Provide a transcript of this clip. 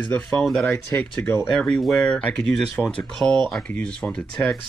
Is the phone that I take to go everywhere. I could use this phone to call. I could use this phone to text.